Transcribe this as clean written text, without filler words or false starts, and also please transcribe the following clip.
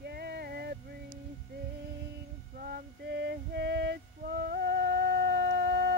Everything from this world.